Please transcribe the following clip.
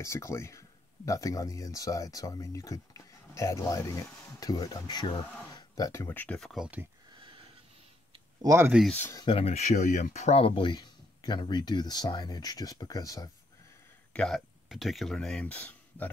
Basically, nothing on the inside. So, I mean, you could add lighting to it, I'm sure, without too much difficulty. A lot of these that I'm going to show you, I'm probably going to redo the signage just because I've got particular names I